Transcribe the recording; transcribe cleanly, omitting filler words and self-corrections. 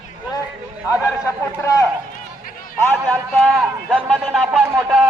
एक आदर्श पुत्र, आज यांचा जन्मदिन आपण मोठ्या.